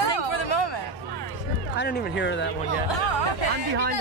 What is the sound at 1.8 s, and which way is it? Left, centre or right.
Speech, centre.